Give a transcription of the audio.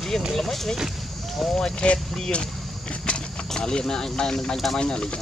លៀងល្មិចនេះអូឲ្យខេតលៀង អាលៀងណាអញបាញ់មិនបាញ់តាមអញណាលី។